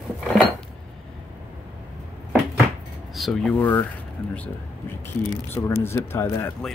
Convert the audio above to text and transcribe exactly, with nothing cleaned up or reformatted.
So your, and there's a, there's a key, so we're gonna zip tie that later.